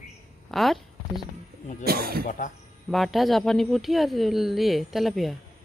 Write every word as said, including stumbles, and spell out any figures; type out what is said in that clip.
আর বাটা, বাটা, জাপানি পুঁটি আর ইয়ে তেলাপিয়া।